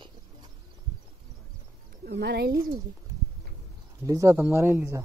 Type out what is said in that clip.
અમારે અહીં લીધું છે. લીધા, તમારે લીધા.